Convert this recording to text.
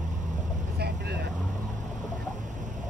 What's happening?